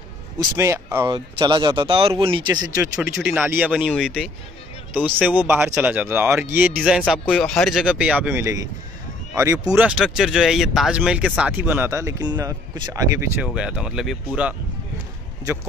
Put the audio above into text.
उसमें चला जाता था और वो नीचे से जो छोटी छोटी नालियाँ बनी हुई थी तो उससे वो बाहर चला जाता था। और ये डिज़ाइंस आपको हर जगह पे यहाँ पे मिलेगी। और ये पूरा स्ट्रक्चर जो है ये ताजमहल के साथ ही बना था, लेकिन कुछ आगे पीछे हो गया था। मतलब ये पूरा जो।